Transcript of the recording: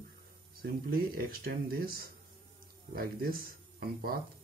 Simply extend this like this one path.